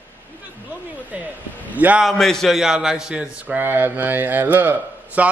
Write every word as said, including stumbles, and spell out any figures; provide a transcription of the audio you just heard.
You just blew me with that. Y'all make sure y'all like, share, and subscribe, man. And look.